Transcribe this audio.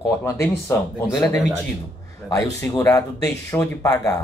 Ocorre uma demissão, quando ele é demitido. Verdade. Aí o segurado deixou de pagar.